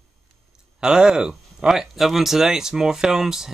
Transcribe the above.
Hello! Right, everyone today, some more films.